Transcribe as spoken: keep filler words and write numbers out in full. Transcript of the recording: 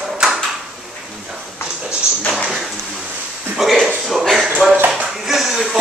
That's just Okay, so what, this is a